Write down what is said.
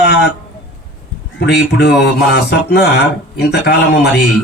ఇప్పుడు మన స్వప్న ఇంతకాలము మరి.